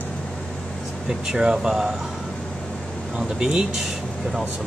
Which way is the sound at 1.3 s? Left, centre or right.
Centre.